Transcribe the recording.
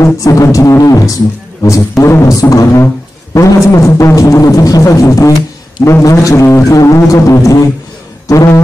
चाहिँ कन्टिन्यू नै राख्छु। हजुर, मेरो बस्छु घरमा। पहिला चाहिँ म फुटबल खेल्दिनँ थिएँ, फिफा खेल्थेँ, म म्याचहरू हेर्थेँ, वर्ल्ड कप हेर्थेँ, तर।